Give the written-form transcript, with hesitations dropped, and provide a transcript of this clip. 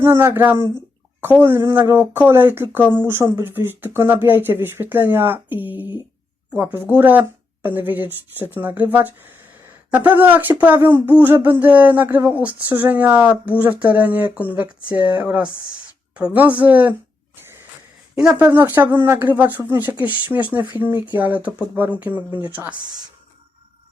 Nagram kolej, będę nagrywał kolej, tylko muszą być, tylko nabijajcie wyświetlenia i łapy w górę. Będę wiedzieć, czy to nagrywać. Na pewno jak się pojawią burze, będę nagrywał ostrzeżenia, burze w terenie, konwekcje oraz prognozy. I na pewno chciałbym nagrywać również jakieś śmieszne filmiki, ale to pod warunkiem, jak będzie czas.